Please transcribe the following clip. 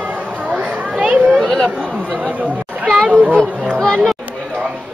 Gorilla-Buben sind das. Bleiben die Gründe.